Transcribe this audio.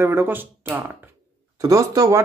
Video को start. तो दोस्तों।